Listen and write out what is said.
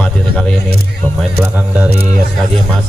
Hadir kali ini pemain belakang dari SKJ Mas.